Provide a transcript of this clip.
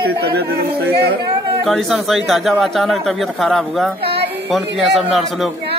तबीयत एकदम सही था? कंडीशन सही था। जब अचानक तबीयत खराब हुआ, फोन किया सब नर्स लोग।